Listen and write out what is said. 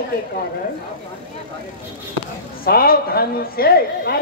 के कारण सावधानी से।